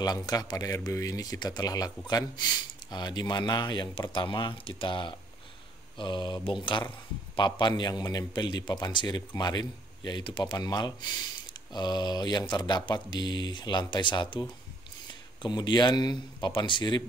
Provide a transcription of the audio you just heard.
Langkah pada RBW ini kita telah lakukan, di mana yang pertama kita bongkar papan yang menempel di papan sirip kemarin, yaitu papan mal yang terdapat di lantai 1. Kemudian papan sirip.